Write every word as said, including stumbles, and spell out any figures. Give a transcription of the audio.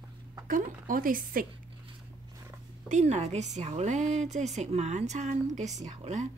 咁我哋食 dinner 嘅時候咧，即係食晚餐嘅時候咧。